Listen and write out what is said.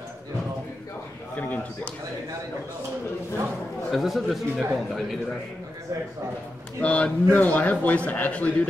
Gonna gain 2 blood. Is this a just you nickel and dime me today? No, I have ways to actually do